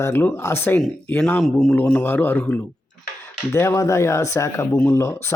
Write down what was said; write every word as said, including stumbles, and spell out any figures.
Assign ఇనాం భూములు ఉన్నవారు అర్హులు. దేవాదాయ శాఖ భూముల్లో.